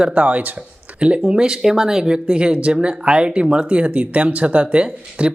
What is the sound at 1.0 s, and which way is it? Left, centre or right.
Speech, right.